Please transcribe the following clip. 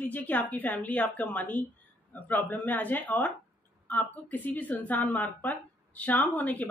लीजिए कि आपकी फैमिली, आपका मनी प्रॉब्लम में आ जाए और आपको किसी भी सुनसान मार्ग पर शाम होने के।